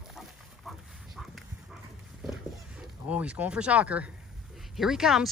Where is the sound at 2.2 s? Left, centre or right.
Centre.